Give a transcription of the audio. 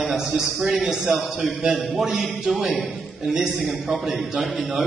Us, you're spreading yourself too thin. What are you doing investing in property? Don't you know?